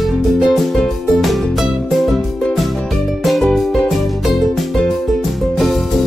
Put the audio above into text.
(no speech)